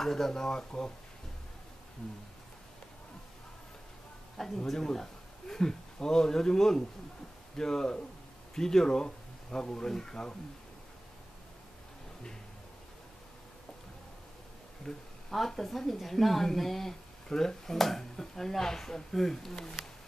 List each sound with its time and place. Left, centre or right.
0.0 s speech: centre
4.6 s speech: centre
14.9 s speech: centre